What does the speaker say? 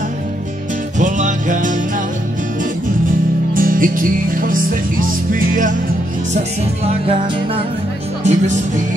Polagana i tiho se ispija, sasvim lagana i bez.